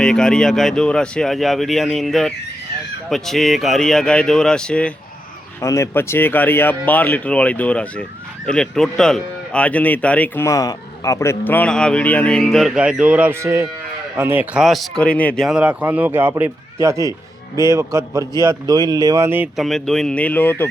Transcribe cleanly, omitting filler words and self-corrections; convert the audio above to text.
એક આરિયા ગાય દોરાશે આજે આ વિડીયાની અંદર, પછી એક આરિયા ગાય દોરાશે અને પછી એક આરિયા 12 લીટરવાળી દોરાશે. એટલે ટોટલ આજની તારીખમાં આપણે ત્રણ આ વિડીયાની અંદર ગાય દોરાવશે. અને ખાસ કરીને ધ્યાન રાખવાનું કે આપણે ત્યાંથી બે વખત ફરજિયાત દોઈને લેવાની. તમે દોઈને નહીં લો તો.